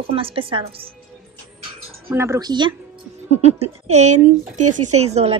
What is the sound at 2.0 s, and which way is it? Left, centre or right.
A woman's voice, centre.